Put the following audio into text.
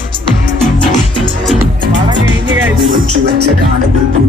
പടം കഴിഞ്ഞ് guys. കുറിച്ചുവെച്ച കാലം.